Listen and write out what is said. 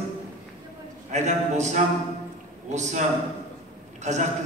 Айтатын болсам, осы қазақ.